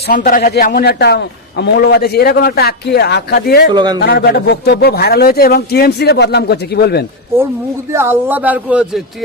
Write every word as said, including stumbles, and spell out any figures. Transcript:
সন্ত্রাস আছে, এমন একটা মৌলবাদ আছে, এরকম একটা আক্ষি আখ্যা দিয়ে তার একটা বক্তব্য ভাইরাল হয়েছে এবং টিএমসি কে বদনাম করছে, কি বলবেন? ওর মুখ দিয়ে আল্লাহ বের করেছে।